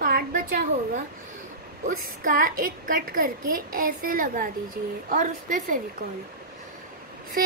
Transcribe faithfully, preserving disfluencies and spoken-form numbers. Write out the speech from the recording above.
Part बचा होगा उसका एक कट करके ऐसे लगा दीजिए और उस पर फेविकॉल। फिर।